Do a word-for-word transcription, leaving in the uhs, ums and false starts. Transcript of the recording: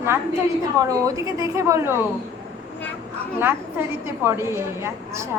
নার্সারিতে পড়ো, ওদিকে দেখে বলো। নার্সারিতে পড়ে, আচ্ছা।